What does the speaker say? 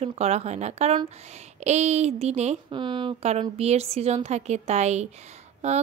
করা হয় না, কারণ এই দিনে কারণ বিয়ের সিজন থাকে, তাই।